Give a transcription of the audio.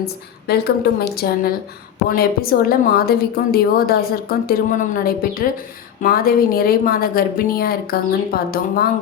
Welcome to my channel. போன எபிசோடில் மாதவிக்கும் திவோதாசருக்கும் திருமணம் நடைபெற்று மாதவி நிறை மாத கர்ப்பிணியாக இருக்காங்கன்னு பார்த்தோம். வாங்க.